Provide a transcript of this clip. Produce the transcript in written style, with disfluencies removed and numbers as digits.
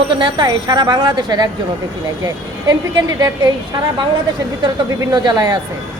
মতো নেতা এই সারা বাংলাদেশের একজনও দেখি নাই যে এমপি ক্যান্ডিডেট এই সারা বাংলাদেশের ভিতরে তো বিভিন্ন জেলায় আছে।